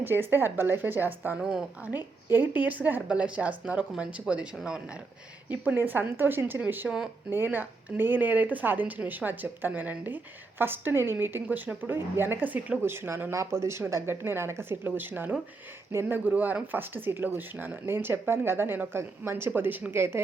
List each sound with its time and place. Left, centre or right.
0.0 s speech: right
5.5 s speech: right